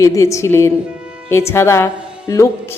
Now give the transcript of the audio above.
বেঁধেছিলেন। এছাড়া লক্ষ্মী।